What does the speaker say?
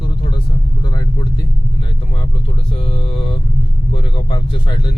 करू थोडंसं, कुठं राईड पडते, नाही तर मग आपलं थोडंसं कोरेगाव पार्कच्या साईडला.